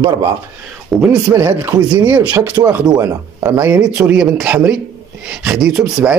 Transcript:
ب4. وبالنسبة لهاد ال cuisinière بشحال كنت واخدو أنا؟ راه معايا نيت سوريا بنت الحمري، خديته ب 7.